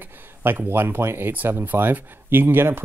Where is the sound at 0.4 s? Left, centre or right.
Right.